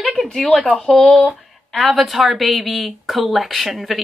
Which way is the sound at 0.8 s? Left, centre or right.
Centre.